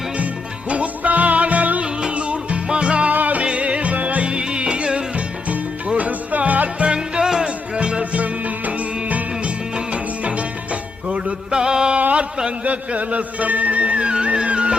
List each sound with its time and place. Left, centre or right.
0.7 s music: right
1.8 s music: right
3.1 s music: right
3.4 s music: right
5.5 s music: right
6.9 s music: right
8.2 s music: right
11.5 s music: centre